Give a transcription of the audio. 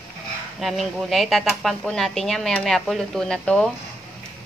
Maraming gulay. Tatakpan po natin yan. Maya-maya po luto na to.